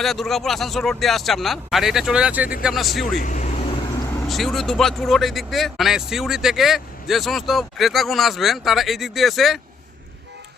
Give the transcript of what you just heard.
Durgapur Asansol road দিয়ে আসছে আপনার। আর এটা চলে যাচ্ছে এই দিক দিয়ে আপনার সিউড়ি, সিউড়ি দুবরাজপুর রোড এই দিক দিয়ে। মানে সিউড়ি থেকে যে সমস্ত ক্রেতাগণ আসবেন তারা এই দিক দিয়ে এসে।